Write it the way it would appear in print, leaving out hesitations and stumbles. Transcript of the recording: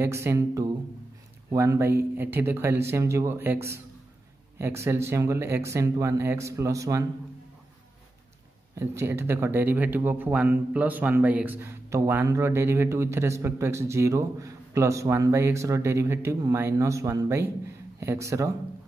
X into one by, ଏଠି ଦେଖ LCM ଯିବ, X X LCM ଗଲେ x into one x plus one। ଏଠି ଦେଖ, derivative of one plus one by x, ତ ୱାନ୍ର derivative with respect to x zero, plus one by ଏକ୍ସର derivative minus one by ଏକ୍ସର।